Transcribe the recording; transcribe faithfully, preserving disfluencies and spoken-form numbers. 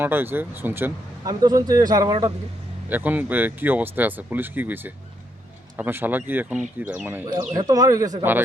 ঘটনাটা হয়েছে শুনছেন? আমি তো শুনছি সাড়ে বারোটার দিকে। এখন এ, কি অবস্থায় আছে? পুলিশ কি কইছে? আপনার শালা কি এখন কি মানে হে তো মারা হয়ে গেছে। মারা।